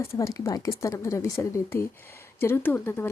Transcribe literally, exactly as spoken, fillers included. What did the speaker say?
వారికి భాగ్యస్థానంలో రవి శని జరుగుతూ ఉన్నందువల్ల.